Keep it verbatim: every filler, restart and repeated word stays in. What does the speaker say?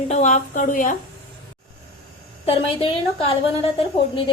वाफ काढूया. तर मैत्रिणींनो, कालवणाला तर फोडणी.